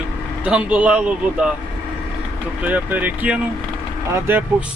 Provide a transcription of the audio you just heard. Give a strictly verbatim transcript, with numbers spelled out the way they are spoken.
Там була лобода. Тобто я перекинув, а де по